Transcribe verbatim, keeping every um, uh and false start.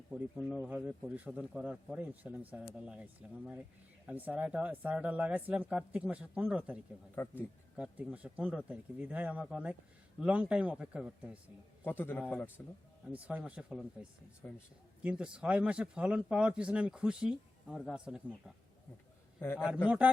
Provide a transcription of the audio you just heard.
পরিপূর্ণভাবে পরিশোধন করার পরে ইনশাল্লাহ আমি চারাটা লাগাইছিলাম। আমার আমি চারাটা চারাটা লাগাইছিলাম কার্তিক মাসের পনেরো তারিখে ভাই। কার্তিক। কার্তিক মাসের পনেরো তারিখে বিধায় আমাকে অনেক লং টাইম অপেক্ষা করতে হয়েছিল। কতদিনে ফল আসছিল? আমি ছয় মাসে ফলন পাইছি। ছয় মাসে। কিন্তু ছয় মাসে ফলন পাওয়ার পিছনে আমি খুশি, আমার গাছ অনেক মোটা। আর হ্যাঁ, একটা- মোটা।